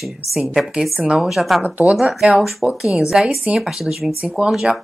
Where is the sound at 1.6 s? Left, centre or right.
Right.